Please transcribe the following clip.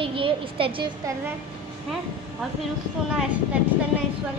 ये स्टैचू करना है और फिर उसको ना ऐसे टच करना है इस वाले।